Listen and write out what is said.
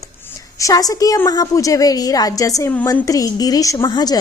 शासकीय महापूजेवेळी राज्याचे मंत्री गिरीश महाजन.